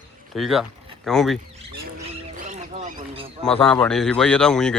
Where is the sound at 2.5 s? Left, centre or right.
Centre.